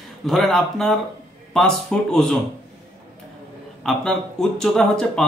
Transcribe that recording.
ধরেন আপনার 5 ফুট ওজন, আপনার উচ্চতা হচ্ছে 5।